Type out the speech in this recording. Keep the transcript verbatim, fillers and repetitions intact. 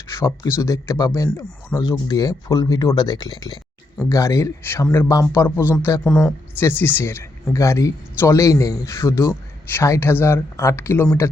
সব কিছু দেখতে পাবেন মনোযোগ দিয়ে ফুল ভিডিওটা দেখলে। গাড়ির সামনের বাম্পার পর্যন্ত এখনও চেসিসের, গাড়ি চলেই নেই, শুধু ষাট হাজার আট কিলোমিটার।